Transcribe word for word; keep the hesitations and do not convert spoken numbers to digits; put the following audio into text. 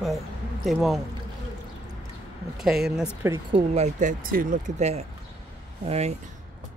But they won't. Okay, and that's pretty cool like that too. Look at that. All right.